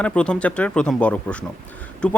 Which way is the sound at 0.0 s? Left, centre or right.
Centre.